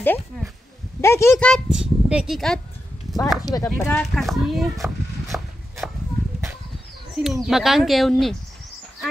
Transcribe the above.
Daqiiqaatti daqiiqaatti baay'ee baxabbata. Egaa akkasii siniin jedha. Maqaan kee hunni?